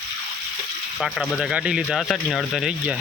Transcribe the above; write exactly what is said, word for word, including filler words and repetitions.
પાકડા બધા કાઢી લીધા હતા ને અડધા રહી ગયા.